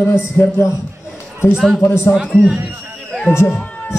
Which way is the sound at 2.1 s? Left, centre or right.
Centre.